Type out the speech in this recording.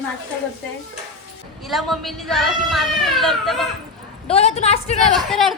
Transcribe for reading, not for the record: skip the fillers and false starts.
नाश्ता करते. हिला मम्मीनी जराशी मागे लढते बघ. डोळ्यातून अश्रू नाही, फक्त.